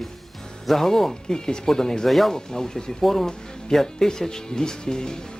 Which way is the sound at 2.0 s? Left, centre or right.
Centre.